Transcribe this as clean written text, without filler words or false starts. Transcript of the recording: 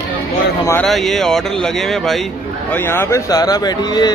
और हमारा ये ऑर्डर लगे हुए भाई, और यहाँ पे सारा बैठी है।